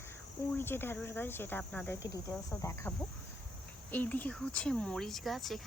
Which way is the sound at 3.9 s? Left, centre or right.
Centre.